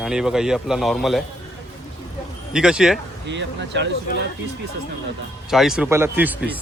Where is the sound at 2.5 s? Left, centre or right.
Centre.